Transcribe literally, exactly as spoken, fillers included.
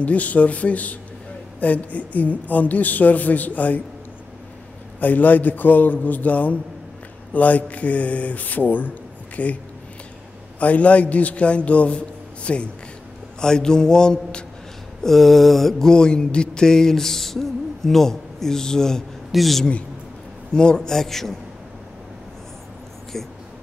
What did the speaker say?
This surface, and in on this surface I I like the color goes down like uh, fall, okay? I like this kind of thing. I don't want uh, go in details. No, is uh, this is me. More action. Okay.